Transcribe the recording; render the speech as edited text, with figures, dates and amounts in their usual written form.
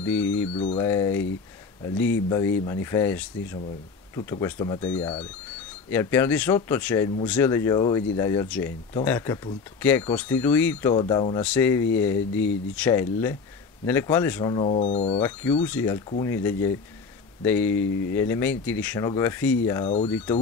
Blu-ray, libri, manifesti, insomma, tutto questo materiale. E al piano di sotto c'è il Museo degli Orrori di Dario Argento, Ecco appunto. Che è costituito da una serie di celle nelle quali sono racchiusi alcuni degli elementi di scenografia o di